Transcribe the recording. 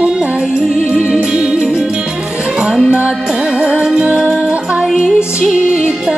ない。あなたが愛した。